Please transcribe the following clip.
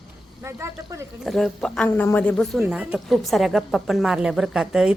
तर अंगणामध्ये बसून ना तर खूप साऱ्या गप्पा पण मारल्या बरं का. तर.